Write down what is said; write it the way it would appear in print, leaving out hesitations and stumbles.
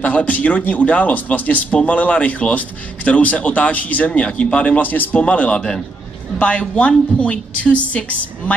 Tahle přírodní událost vlastně zpomalila rychlost, kterou se otáčí Země, a tím pádem vlastně zpomalila den. By 1.26.